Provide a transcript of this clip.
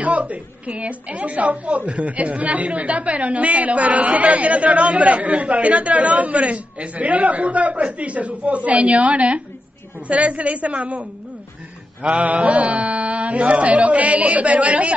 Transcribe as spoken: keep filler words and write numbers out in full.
Capote. ¿Qué es eso? Es una fruta, pero no sé lo que Sí, pero sí, pero tiene otro nombre. Tiene otro nombre. Mira la fruta de Prestige, su foto. Señores. Se le, se le dice mamón. Ah, Ah, no sé lo que es. El Yo quiero.